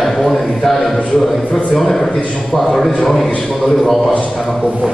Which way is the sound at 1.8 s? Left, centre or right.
Centre.